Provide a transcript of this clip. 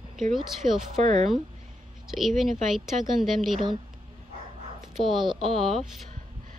The roots feel firm, so even if I tug on them, they don't fall off.